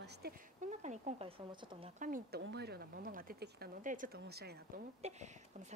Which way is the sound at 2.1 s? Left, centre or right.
Right.